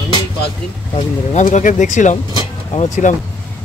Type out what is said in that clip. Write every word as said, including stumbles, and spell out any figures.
আমি পাঁচ দিন। পাঁচ দিন ধরে। আমি কালকে দেখছিলাম, আমরা ছিলাম।